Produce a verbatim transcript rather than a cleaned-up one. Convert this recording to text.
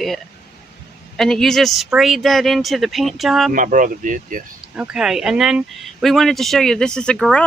And you just sprayed that into the paint job? My brother did, yes. Okay, and then we wanted to show you, this is the garage.